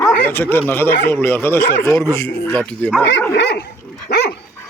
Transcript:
Gerçekten ne kadar zorluyor arkadaşlar. Zor gücü zapt ediyorum ha.